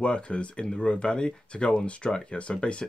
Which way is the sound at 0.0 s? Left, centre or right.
Left.